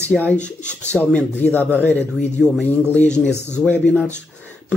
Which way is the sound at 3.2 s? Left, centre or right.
Right.